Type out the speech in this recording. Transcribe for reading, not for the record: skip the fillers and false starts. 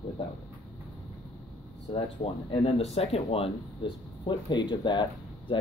without it. So that's one. And then the second one, this flip page of that, is